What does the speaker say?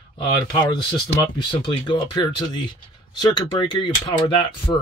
To power the system up, you simply go up here to the circuit breaker, you power that first.